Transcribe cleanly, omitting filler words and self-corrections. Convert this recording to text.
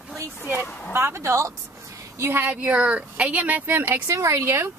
Please sit 5 adults. You have your AM, FM, XM radio.